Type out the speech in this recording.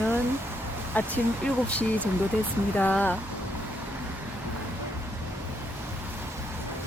아침 7시 정도 됐습니다.